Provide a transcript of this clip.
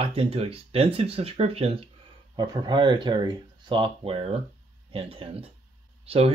Locked into expensive subscriptions or proprietary software. Hint, hint. So